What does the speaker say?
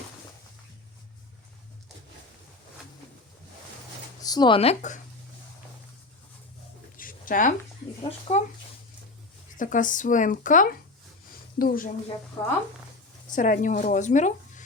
Слоник. Ще іграшка. Ось така свинка. Дуже м'яка, середнього розміру.